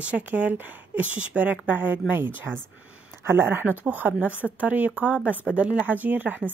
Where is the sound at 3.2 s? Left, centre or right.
Right.